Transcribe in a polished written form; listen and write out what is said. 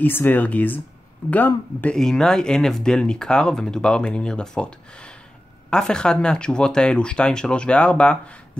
הכעיס והרגיז, גם בעיניי אין הבדל ניכר ומדובר במילים נרדפות. אף אחד מהתשובות האלו, 2, 3 ו-4,